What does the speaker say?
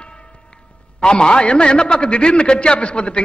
ஆமா, என்ன என்ன பார்க்க திடீர்னு கட்சி ஆபீஸ்க்கு வந்துட்டீங்க?